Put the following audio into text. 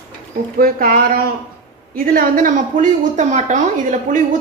உப்பு காரம். இதில் வந்து நம்ம புளி ஊற்ற மாட்டோம். இதில் புளி.